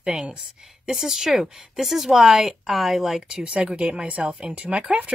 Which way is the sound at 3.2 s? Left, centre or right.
Centre.